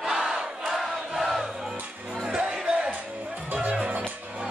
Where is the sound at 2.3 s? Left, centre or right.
Right.